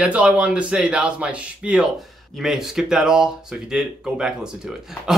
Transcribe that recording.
That's all I wanted to say. That was my spiel. You may have skipped that all, so if you did, go back and listen to it.